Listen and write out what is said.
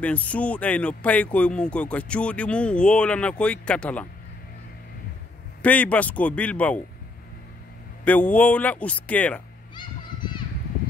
Ɓen suuɗayno paykoy mun koy ka cuuɗi mun, wowlana koy catalan. Pays Basco, Bilbao, ɓe wowla euskera.